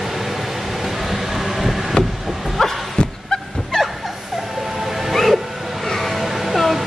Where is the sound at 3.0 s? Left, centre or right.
Left.